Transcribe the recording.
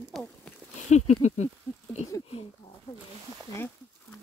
ตก มันขาเขาเลย ไหน